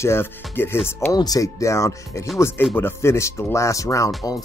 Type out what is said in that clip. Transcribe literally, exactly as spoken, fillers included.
Get his own takedown, and he was able to finish the last round on